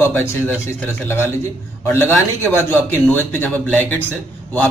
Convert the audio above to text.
आप अच्छे तरह से इस तरह से लगा लीजिए। और लगाने के बाद जो आपके नोज पे जहाँ पर ब्लैकेट्स है वहाँ।